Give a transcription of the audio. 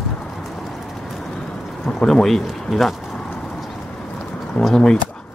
これもいいね。いらん。この辺もいいか。